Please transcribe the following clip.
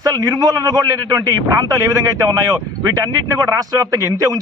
అసలు నిర్మూలన కూడా లేనటువంటి ఈ ప్రాంతాలు ఏ విధంగా అయితే ఉన్నాయో వీటన్నిటిని కూడా రాష్ట్ర వ్యాప్తంగా ఎంతే.